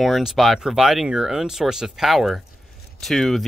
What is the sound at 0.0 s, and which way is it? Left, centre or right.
Speech, centre.